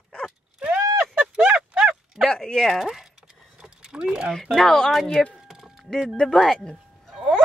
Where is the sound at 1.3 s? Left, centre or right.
Right.